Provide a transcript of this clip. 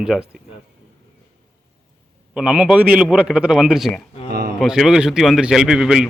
ஜாஸ்தி. இப்போ நம்ம பகுதியில் பூரா கிட்டத்தட்ட வந்துருச்சுங்க. இப்போ சிவகிரி சுற்றி வந்துருச்சு எல்பிபி பெல்ட்.